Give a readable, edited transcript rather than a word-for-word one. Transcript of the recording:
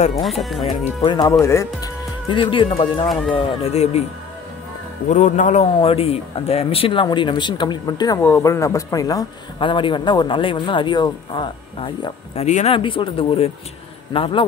இருக்கும். சத்தியமாக எனக்கு இப்போ ஞாபகம் இது. இது எப்படி என்ன பார்த்தீங்கன்னா, நம்ம இது எப்படி ஒரு ஒரு நாளும் அப்படி அந்த மிஷின்லாம் முடியும், நம்ம மிஷின் கம்ப்ளீட் பண்ணிட்டு நம்ம பலூனை பஸ் பண்ணிடலாம். அந்த மாதிரி வந்தால் ஒரு நல்ல ஈவெண்ட் தான். நிறைய நிறைய நிறையனா எப்படி சொல்கிறது, ஒரு நார்மலாக.